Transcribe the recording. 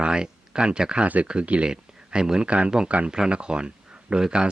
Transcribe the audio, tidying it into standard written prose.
ร้ายกั้นจากข้าศึกคือกิเลสให้เหมือนการป้องกันพระนครโดยการ